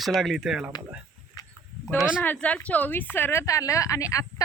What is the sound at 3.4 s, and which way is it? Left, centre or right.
Speech, left.